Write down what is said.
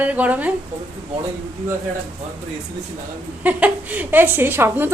গরমে। বড় ইউটিউবার একটা ঘর করে এসি বেশি লাগাবি। সেই স্বপ্ন।